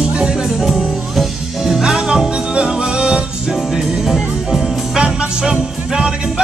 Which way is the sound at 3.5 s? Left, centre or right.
Centre.